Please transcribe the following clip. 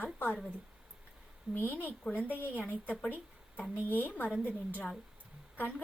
பார்வதி. மீனை குழந்தையை அணைத்தபடி தன்னையே மறந்து நின்றாள். கண்கள்.